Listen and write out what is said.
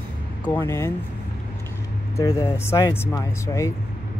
Going in. They're the science mice, right?